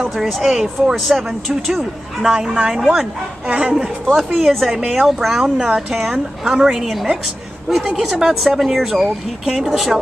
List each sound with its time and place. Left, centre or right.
0.0 s speech: centre
3.4 s speech: right
3.7 s speech: centre